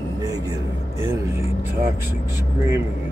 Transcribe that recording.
Negative energy, toxic, screaming.